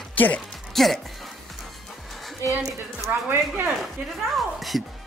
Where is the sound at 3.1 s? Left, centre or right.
Right.